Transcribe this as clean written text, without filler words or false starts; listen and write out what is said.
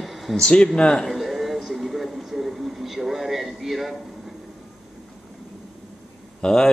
نسيبنا. الآن سيداتي سادتي في شوارع البيرة. هاي.